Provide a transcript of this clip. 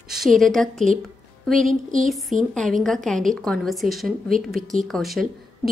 Shared a clip wherein he is seen having a candid conversation with Vicky Kaushal.